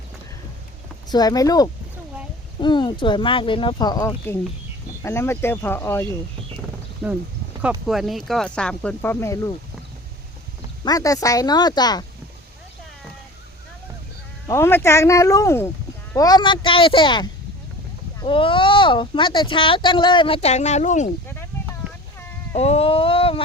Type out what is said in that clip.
สวยไหมลูก สวย อืมสวยมากเลยเนาะผอเก่ง วันนั้นมาเจอผออยู่ นู่น ครอบครัวนี้ก็สามคนพ่อแม่ลูก มาแต่ใส่เนาะจ้ะ โอ้มาจากนาลุงโอ้มาไกลแท้ โอ้ มาแต่เช้าจังเลยมาจากนาลุง จะได้ไม่ร้อนค่ะ โอ้